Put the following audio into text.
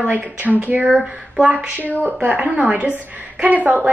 Like chunkier black shoe, but I don't know, I just kind of felt